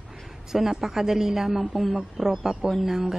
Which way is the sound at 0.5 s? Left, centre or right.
Centre.